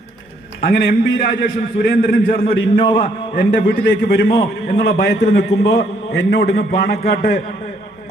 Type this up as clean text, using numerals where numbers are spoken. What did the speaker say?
അങ്ങനെ MB രാജേഷും സുരേന്ദ്രനും ചേർന്ന ഒരു ഇന്നോവ എന്റെ വീട്ടിലേക്ക് വരുമോ എന്നുള്ള ഭയത്തിൽ നിൽക്കുമ്പോ എന്നോട് ഇന്ന് പാണക്കാട്ട്.